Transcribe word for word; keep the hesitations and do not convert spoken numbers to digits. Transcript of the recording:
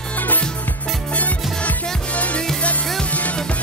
I can't believe that girl.